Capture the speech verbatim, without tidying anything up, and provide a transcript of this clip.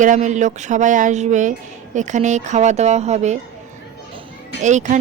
গ্রামের লোক সবাই আসবে, এখানে খাওয়া দাওয়া হবে। এইখানে।